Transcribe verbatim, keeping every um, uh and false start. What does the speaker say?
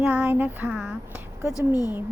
ง่ายๆนะคะ ก็จะมี